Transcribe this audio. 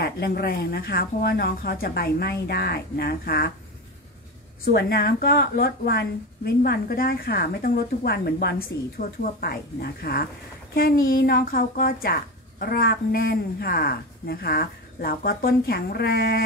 ดแรงๆนะคะ เพราะว่าน้องเขาจะใบไหม้ได้นะคะ ส่วนน้ำก็ลดวันเว้นวันก็ได้ค่ะ ไม่ต้องลดทุกวันเหมือนบอนสีทั่วๆไปนะคะ แค่นี้น้องเขาก็จะรากแน่นค่ะนะคะแล้วก็ต้นแข็งแร